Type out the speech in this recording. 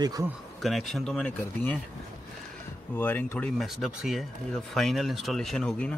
देखो कनेक्शन तो मैंने कर दिए हैं, वायरिंग थोड़ी मेस्ड अप सी है, ये तो फाइनल इंस्टॉलेशन होगी ना।